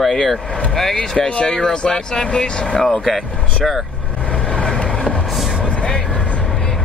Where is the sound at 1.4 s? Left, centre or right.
Left.